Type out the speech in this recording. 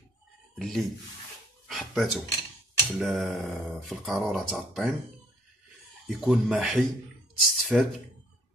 اللي حطيته في القاروره تاع الطين يكون ماء حي، تستفاد.